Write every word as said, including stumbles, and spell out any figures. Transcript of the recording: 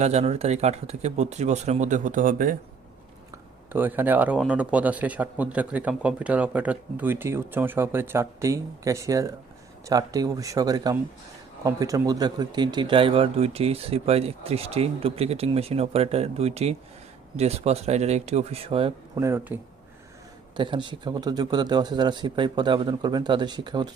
জানুয়ারি তারিখ আঠারো থেকে বত্রিশ বছরের মধ্যে হতে হবে। তো এখানে আরও অন্যান্য পদ আছে, ষাট মুদ্রাক্ষরিক cum computer operator দুইটি, উচ্চমান সহকারী চারটি, ক্যাশিয়ার চারটি, অফিস সহকারী কাম কম্পিউটার মুদ্রাক্ষরিক তিনটি, ড্রাইভার দুইটি, সিপাই একত্রিশটি, duplicating machine operator দুইটি, ডেসপাস রাইডার একটি, অফিস সহায়ক পনেরোটি। তো এখানে শিক্ষাগত যোগ্যতা দেওয়া আছে, যারা সিপাহী পদে আবেদন করবেন তাদের শিক্ষাগত।